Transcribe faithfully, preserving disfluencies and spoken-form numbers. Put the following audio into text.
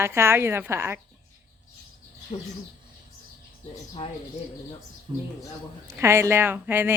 ขาวอยู่หน้าผาก เนี่ยไพ่เด้บัดนี้เนาะนิ่งแล้วบ่หาย ใครแล้วใครแน่